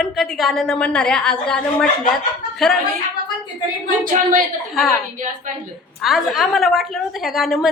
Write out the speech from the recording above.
पण कधी गाणं न म्हणणाऱ्या आज गाणं म्हटल्यात खरं. खूप छान माहित. मी आज पाहिलं. आज आम्हाला वाटलं नव्हतं ह्या गाणं.